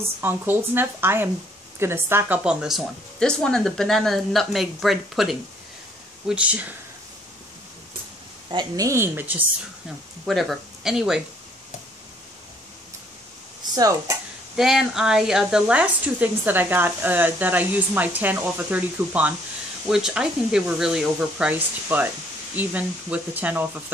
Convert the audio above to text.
On Coldsnap, I am going to stock up on this one. This one and the banana nutmeg bread pudding, which, that name, it just, you know, whatever. Anyway, so then the last two things that I got, that I used my 10 off a 30 coupon, which I think they were really overpriced, but even with the 10 off of